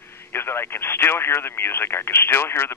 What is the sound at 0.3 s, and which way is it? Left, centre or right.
Speech, left.